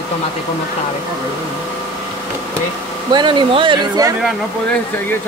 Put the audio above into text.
Tomate como sabe. Bueno, ni modo, lo hicieron. Mira, no podés seguir.